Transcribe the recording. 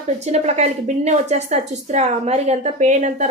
చిన్న పిల్లకాయలకి బిన్నే వచ్చేస్తా చూస్తారా, మరి అంతా పెయిన్ అంతా.